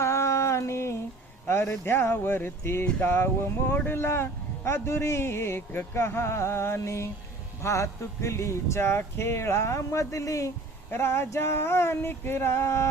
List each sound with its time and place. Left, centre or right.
0.0 s a sound: left
1.8 s speech: left
10.9 s speech: left